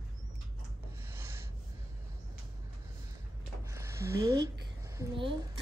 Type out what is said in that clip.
Make. Make.